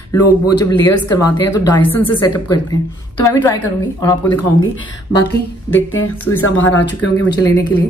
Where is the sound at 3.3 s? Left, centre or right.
Centre.